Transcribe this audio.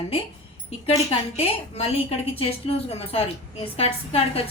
అండి. ఇక్కడికంటే మళ్ళీ ఇక్కడికి chest loose, sorry, skirts కాడికి.